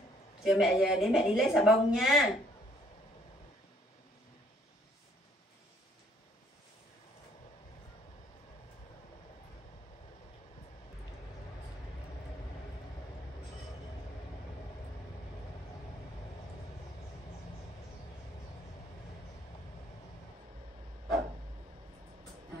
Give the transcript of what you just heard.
Chờ mẹ đến mẹ đi lấy xà bông nha.